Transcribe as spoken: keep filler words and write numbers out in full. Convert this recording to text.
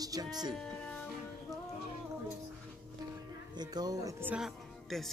Jumpsuit. That gold at the top, that's